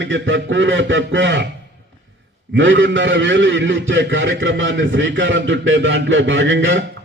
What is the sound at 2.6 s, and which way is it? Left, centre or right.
A man's voice, right.